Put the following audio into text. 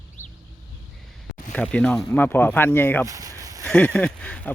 ครับพี่น้องมาพอพันใหญ่ครับ